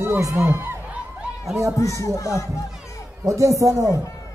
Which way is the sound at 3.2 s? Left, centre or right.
Right.